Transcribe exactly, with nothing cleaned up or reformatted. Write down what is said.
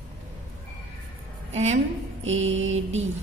M A D.